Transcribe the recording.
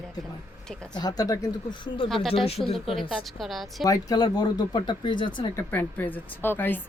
ঠিক আছে। হাতাটা কিন্তু খুব সুন্দর করে জরি হাতাটা সুন্দর করে কাজ করা আছে। হোয়াইট কালার বড় দোপাট্টা পেয়ে যাচ্ছেন, একটা প্যান্ট পেয়ে যাচ্ছেন। প্রাইস।